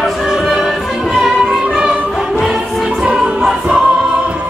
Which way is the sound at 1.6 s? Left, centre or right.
Right.